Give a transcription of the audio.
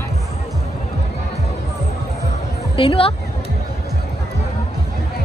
Tí nữa.